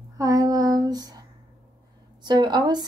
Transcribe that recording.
Hi loves. So I was